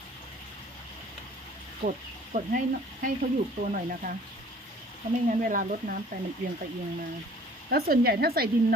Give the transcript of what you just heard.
กดให้เขาอยู่ตัวหน่อยนะคะ เพราะไม่งั้นเวลารดน้ำไปมันเอียงไปเอียงมา แล้วส่วนใหญ่ถ้าใส่ดิน